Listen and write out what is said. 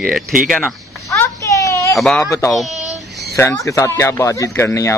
ठीक है ना? ओके। अब आप बताओ, फ्रेंड्स के साथ क्या बातचीत करनी है?